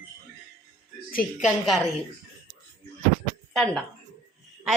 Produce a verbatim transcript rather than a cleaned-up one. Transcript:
Chicken കറിയും. കണ്ടോ?